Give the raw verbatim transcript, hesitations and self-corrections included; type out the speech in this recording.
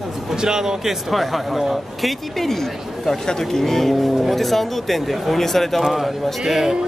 こちらのケースとか、はいはいはいはい、あのケイティ・ペリーが来た時に表参道店で購入されたものがありまして。